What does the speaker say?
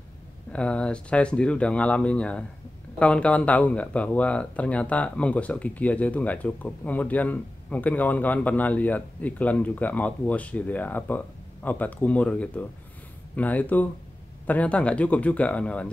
Saya sendiri udah ngalaminya. Kawan-kawan tahu nggak bahwa ternyata menggosok gigi aja itu nggak cukup. Kemudian mungkin kawan-kawan pernah lihat iklan juga mouthwash gitu ya, apa obat kumur gitu. Nah itu ternyata nggak cukup juga kawan-kawan.